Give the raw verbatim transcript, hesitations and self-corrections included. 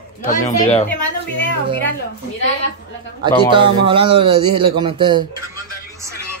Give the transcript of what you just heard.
También un video. Te mando un video, míralo. Mira la, la Aquí estábamos hablando, le dije, le comenté. Quiero mandarle un saludo.